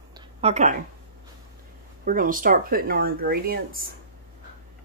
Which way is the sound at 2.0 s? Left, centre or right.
Right.